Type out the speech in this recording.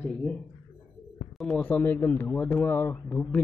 चाहिए। मौसम एकदम धुआं-धुआं और धूप भी।